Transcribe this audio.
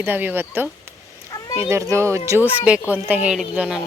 ಇದಾವೆ ಇವತ್ತು. ಇದರದ್ದು ಜ್ಯೂಸ್ ಬೇಕು ಅಂತ ಹೇಳಿದ್ಲು ನನ್ನ.